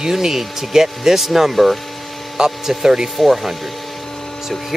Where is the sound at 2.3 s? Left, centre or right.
Right.